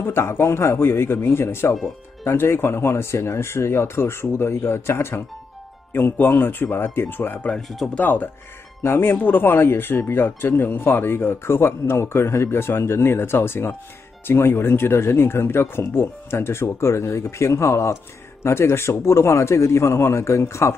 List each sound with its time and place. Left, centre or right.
0.0 s speech: left
7.5 s speech: centre
7.9 s speech: left